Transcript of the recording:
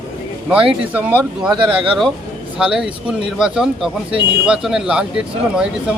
9 December 2011 সালের school নির্বাচন, তখন সেই নির্বাচনের লাস্ট ডেট ছিল 9 ডিসেম্বর।